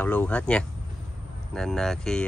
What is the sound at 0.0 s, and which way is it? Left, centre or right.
Speech, centre.